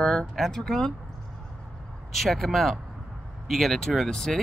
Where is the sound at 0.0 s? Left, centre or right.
Centre.